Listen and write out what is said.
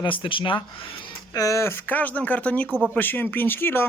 Elastyczna. W każdym kartoniku poprosiłem 5 kg.